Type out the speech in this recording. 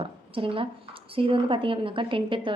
சரிங்களா? ஸோ இது வந்து பார்த்திங்க அப்படின்னாக்கா 10 to